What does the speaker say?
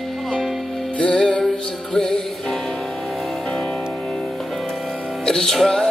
There is a grave and a trial.